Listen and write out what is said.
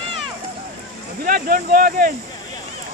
Abhilash, don't go again.